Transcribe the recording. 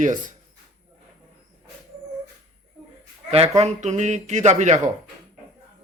তা এখন তুমি কি দাবি রাখো?